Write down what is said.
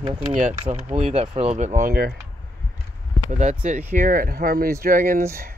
Nothing yet, so we'll leave that for a little bit longer. But that's it here at Harmony's Dragons.